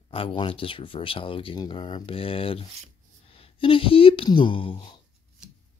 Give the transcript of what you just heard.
I wanted this reverse holo Gengar bad. And a Hypno.